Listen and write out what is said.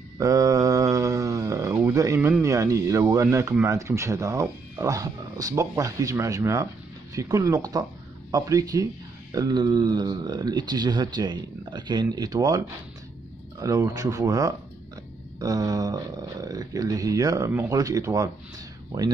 ودائما يعني لو انكم ما عندكمش هذا، راه سبق وحكيت مع جماعة في كل نقطة appliquer الاتجاهات تاعي. كاين étoile لو تشوفوها، اللي هي ما نقولكش étoile.